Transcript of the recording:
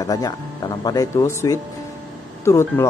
Katanya. Dalam pada itu, Sweet turut.